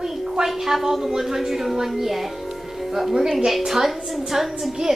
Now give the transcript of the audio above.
We quite have all the 101 yet, but we're gonna get tons and tons of gifts.